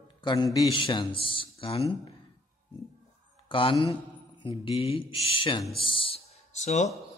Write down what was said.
Conditions. So.